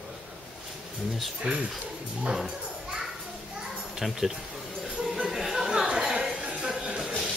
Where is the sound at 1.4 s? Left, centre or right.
Right.